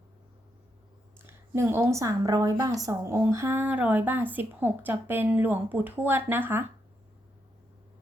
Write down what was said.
1 องค์300 บาท 2 องค์500 บาท 16 จะเป็นหลวงปู่ทวดนะคะ